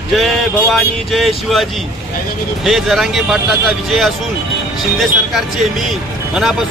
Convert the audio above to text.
जय भवानी, जय शिवाजी. हे जरांगे पाटलाचा विजय असून शिंदे सरकारचे मी मनापासून.